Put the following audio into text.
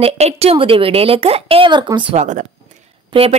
ഏറ്റവും പുതിയ വീഡിയോയിലേക്ക് ഏവർക്കും സ്വാഗതം. പ്രിയപ്പെട്ട